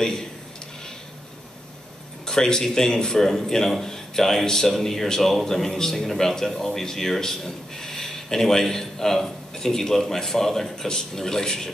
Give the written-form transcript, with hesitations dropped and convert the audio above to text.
Crazy thing for a guy who's 70 years old. I mean, he's thinking about that all these years. And anyway, I think he loved my father because in the relationship.